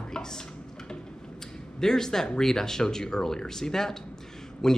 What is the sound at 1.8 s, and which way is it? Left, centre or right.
Speech, centre.